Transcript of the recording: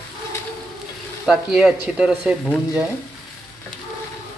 ताकि ये अच्छी तरह से भून जाए।